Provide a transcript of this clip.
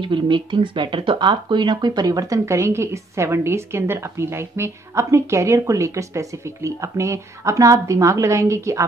Will make things better. तो आप कोई ना कोई परिवर्तन करेंगे इस 7 डेज के अंदर अपनी लाइफ में, अपने कैरियर को लेकर स्पेसिफिकली अपना आप दिमाग लगाएंगे कि।